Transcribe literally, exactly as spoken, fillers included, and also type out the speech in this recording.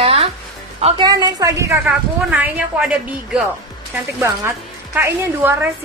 Ya. Oke, next lagi kakakku. Nah, ini aku ada Beagle. Cantik banget. Kak, ini dua res.